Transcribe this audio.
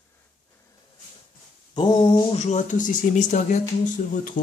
Bonjour à tous, ici Mister Gat, on se retrouve.